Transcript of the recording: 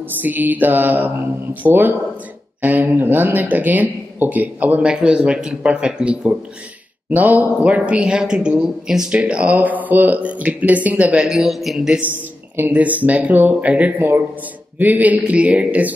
See the 4 and run it again. Okay, our macro is working perfectly good. Now what we have to do, instead of replacing the values in this macro edit mode, we will create a